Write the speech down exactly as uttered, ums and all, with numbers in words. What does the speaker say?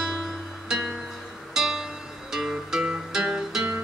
(no speech)